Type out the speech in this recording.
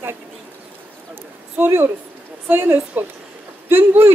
Yeterli değil. Soruyoruz Sayın Özkoç, dün bu